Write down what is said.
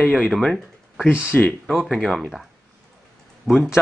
레이어 이름을 글씨로 변경합니다. 문자.